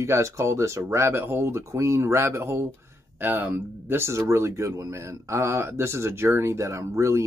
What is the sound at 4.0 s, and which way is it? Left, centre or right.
Speech, right.